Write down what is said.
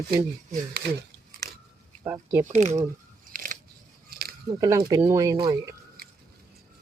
นี่ นี่ ปากเก็บคือหยัง มันกำลังเป็นหน่วยน้อย